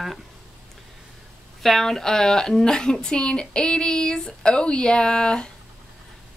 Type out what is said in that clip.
Found a 1980s, oh yeah,